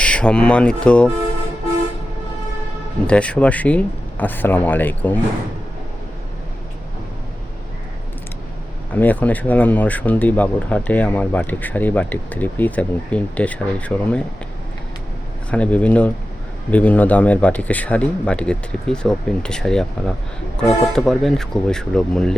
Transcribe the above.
সম্মানিত দেশবাসী, আসসালামু আলাইকুম। আমি এখন এসে গেলাম নরসিংদী বাবুরহাটে আমার batik sari, batik three piece এবং প্রিন্টের শাড়ির শোরুমে। এখানে বিভিন্ন বিভিন্ন দামের বাটিকের শাড়ি, বাটিকের থ্রি পিস ও প্রিন্টের শাড়ি আপনারা ক্রয় করতে পারবেন খুবই সুলভ মূল্যে।